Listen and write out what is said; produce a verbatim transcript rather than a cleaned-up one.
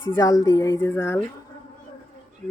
জাল দিয়ে, এই যে জাল।